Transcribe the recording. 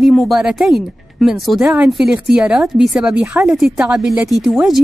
مباراتين من صداع في الاختيارات بسبب حالة التعب التي تواجه.